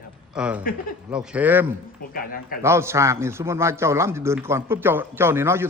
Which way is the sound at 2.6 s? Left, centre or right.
Centre.